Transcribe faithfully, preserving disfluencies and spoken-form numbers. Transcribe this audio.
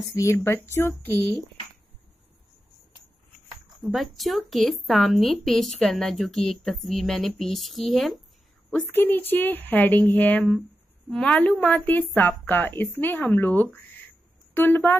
तस्वीर बच्चों के बच्चों के सामने पेश करना, जो कि एक तस्वीर मैंने पेश की है। उसके नीचे हेडिंग है मालूमात साबका। इसमें हम लोग तुलबा।